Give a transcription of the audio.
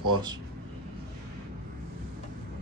Plus.